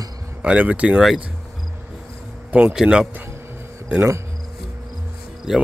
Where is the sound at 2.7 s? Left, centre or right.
Centre.